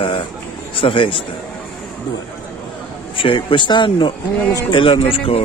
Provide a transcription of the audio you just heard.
Sta festa? Due. Cioè quest'anno e l'anno scorso.